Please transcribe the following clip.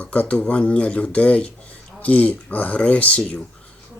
Катування людей і агресію.